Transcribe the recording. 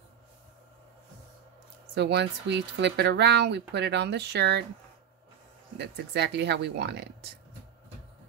So once we flip it around, we put it on the shirt. That's exactly how we want it.